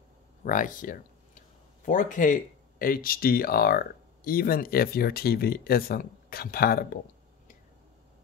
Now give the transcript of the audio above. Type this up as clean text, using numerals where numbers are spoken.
Right here. 4K HDR, even if your TV isn't compatible.